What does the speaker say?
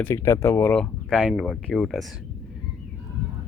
ঠিকটা তো বড় কাইন্ড বা কিউট আছে।